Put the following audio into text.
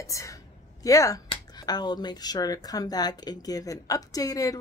Yeah, I will make sure to come back and give an updated